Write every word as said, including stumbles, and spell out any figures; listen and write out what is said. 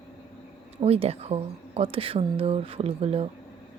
ওই দেখো কত সুন্দর ফুলগুলো।